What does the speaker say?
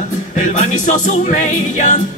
El ban hizo sus mejillas.